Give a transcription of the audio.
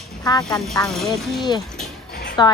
พากันตั้งเวที ซอย